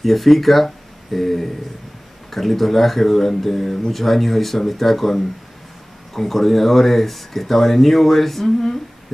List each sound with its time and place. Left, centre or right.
0.0 s speech: centre